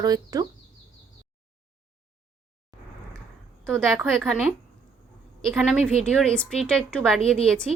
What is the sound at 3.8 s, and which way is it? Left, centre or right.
Speech, centre.